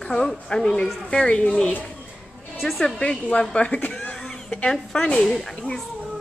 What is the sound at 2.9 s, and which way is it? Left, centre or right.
Speech, left.